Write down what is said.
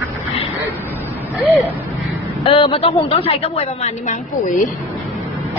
เออ มันต้องคงต้องใช้กระบวยประมาณนี้มั้งปุ๋ย